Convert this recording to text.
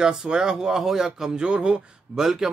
या सोया हुआ हो या कमजोर हो, बल्कि।